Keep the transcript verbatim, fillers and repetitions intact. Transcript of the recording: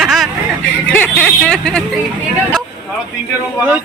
তিনটে রোল।